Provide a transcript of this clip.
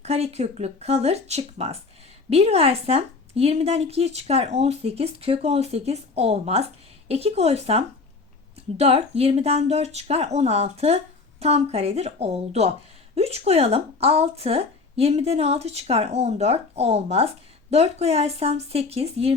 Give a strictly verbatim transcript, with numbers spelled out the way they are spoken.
Kareköklü kalır, çıkmaz. bir versem yirmiden ikiyi çıkar on sekiz, kök on sekiz olmaz. iki koysam dört, yirmiden dört çıkar on altı, tam karedir oldu. üç koyalım altı, yirmiden altı çıkar on dört olmaz. dört koyarsam sekiz, yirmi.